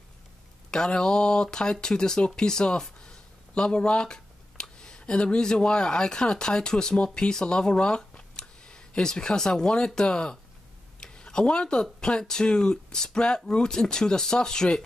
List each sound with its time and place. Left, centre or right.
0.7 s speech: centre